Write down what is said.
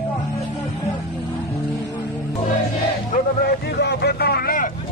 တို့သမ္မတကြီးကဘယ်သူလဲ။